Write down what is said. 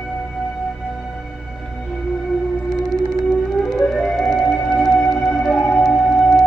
(no speech)